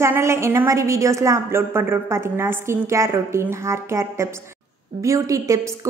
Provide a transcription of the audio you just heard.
சேனலில் என்ன மாதிரி வீடியோஸ்லாம் அப்லோட் பண்ணுறோன்னு பார்த்தீங்கன்னா skin care routine, hair care tips, beauty tips,